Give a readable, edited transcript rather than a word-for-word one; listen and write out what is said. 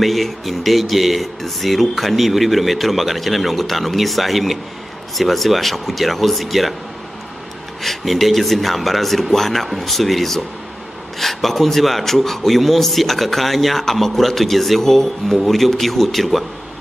Indege ziruka nibura ibirometero 950 mu isaha imwe ziba zibasha kugera aho zigera. Ni indege z'intambara zirwana umusubirizo. Bakunzi bacu, uyu munsi aka kanya amakuru atugezeho mu buryo bwihutirwa.